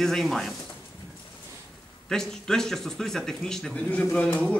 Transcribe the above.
Займаємося. Те, що стосується технічних Ви дуже правильно говорите.